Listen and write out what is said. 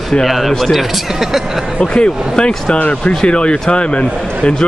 Yeah, I understand. Okay, well, thanks, Don. I appreciate all your time and enjoy.